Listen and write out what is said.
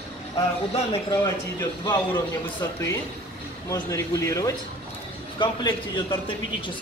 У данной кровати идет два уровня высоты, можно регулировать. В комплекте идет ортопедический.